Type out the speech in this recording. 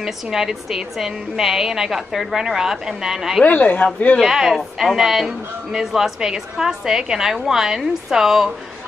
Miss United States in May, and I got third runner-up, and then I... Really? How beautiful. Yes, and then Ms. Las Vegas Classic, and I won, so...